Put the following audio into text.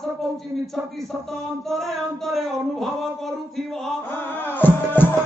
କହୁଛି ମିଛ କି ସତ ଅନ୍ତରେ ଅନ୍ତରେ ଅନୁଭବ କରୁଥିବ।